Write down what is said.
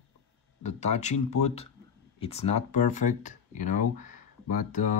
The touch input, it's not perfect, you know, but